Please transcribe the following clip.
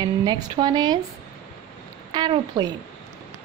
And next one is aeroplane.